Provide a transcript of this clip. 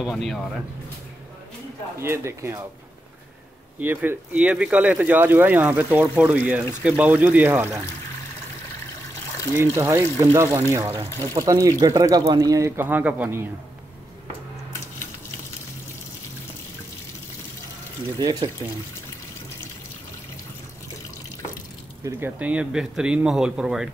पानी आ रहा है। ये देखें आप, ये फिर ये भी कल एहतजाज हुआ है, यहाँ पे तोड़ फोड़ हुई है, उसके बावजूद ये हाल है। ये इंतहाई गंदा पानी आ रहा है और पता नहीं ये गटर का पानी है, ये कहाँ का पानी है। ये देख सकते हैं। फिर कहते हैं ये बेहतरीन माहौल प्रोवाइड।